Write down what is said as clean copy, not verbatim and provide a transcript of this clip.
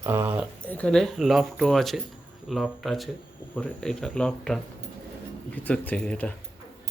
আর এখানে লফটও আছে, লফট আছে উপরে, এটা লফটটা ভিতর থেকে এটা।